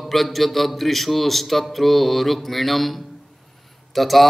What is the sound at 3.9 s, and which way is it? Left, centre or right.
Speech, centre.